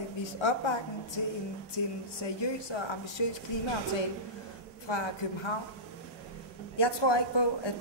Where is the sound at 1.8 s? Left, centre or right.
Left.